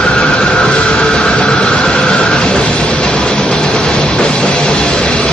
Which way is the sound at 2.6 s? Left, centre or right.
Left.